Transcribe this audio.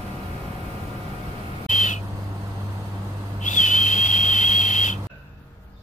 (no speech)